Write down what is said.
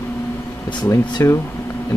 It's linked to.